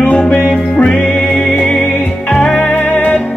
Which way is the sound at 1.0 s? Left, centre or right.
Centre.